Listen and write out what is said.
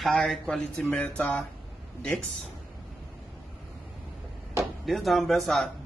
High quality metal discs. These dumbbells are